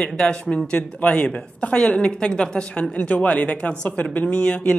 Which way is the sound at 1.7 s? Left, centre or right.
Centre.